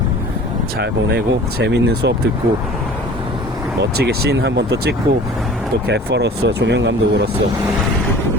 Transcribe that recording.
잘 보내고 재밌는 수업 듣고 멋지게 씬 한번 또 찍고 또 gaffer로서 조명 감독으로서.